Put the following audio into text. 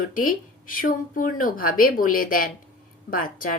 সম্পূর্ণভাবে বলে দেন। বাচ্চারা।